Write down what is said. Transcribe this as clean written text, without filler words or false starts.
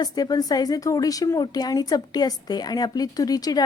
असते, पण साईजने थोडीशी मोठी आणि चपटी असते आणि आपली तुरीची डाळ.